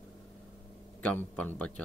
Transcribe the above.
Kam pan baca.